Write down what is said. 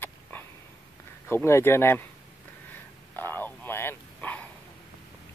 Khủng ghê chưa anh em? Oh man.